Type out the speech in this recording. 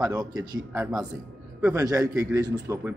Paróquia de Armazém. O evangelho que a igreja nos propõe.